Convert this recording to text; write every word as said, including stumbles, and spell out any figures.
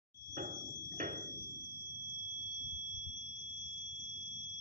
(no speech)